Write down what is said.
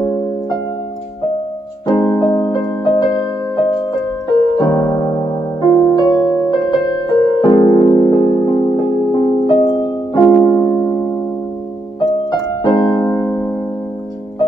(no speech)